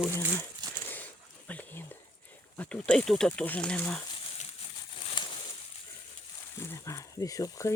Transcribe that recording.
Блін. А тут і тут теж нема. Нема. Веселка.